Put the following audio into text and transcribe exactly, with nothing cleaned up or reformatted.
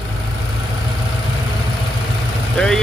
There you